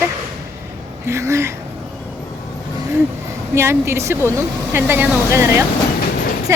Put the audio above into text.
ഞാൻ തിരിച്ചു പോന്നു. എന്താ ഞാൻ നോക്കാനറിയോ?